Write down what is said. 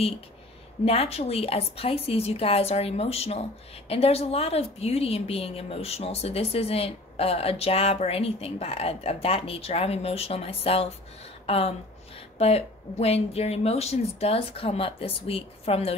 Naturally, as Pisces, you guys are emotional, and there's a lot of beauty in being emotional. So this isn't a jab or anything of that nature. I'm emotional myself. But when your emotions does come up this week from those